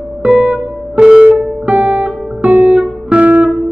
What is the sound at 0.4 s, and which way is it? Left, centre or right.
Music, centre.